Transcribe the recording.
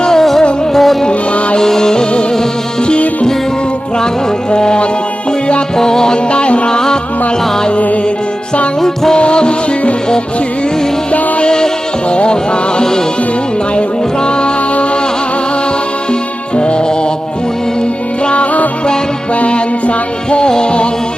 เริ่มต้นใหม่ คิดถึงครั้งก่อน เมื่อก่อนได้รับมาลัย สังข์ทองชื่นอกชื่นใจ ร้องไห้ซึ้งในอุรา ขอบคุณครับแฟนๆ สังข์ทอง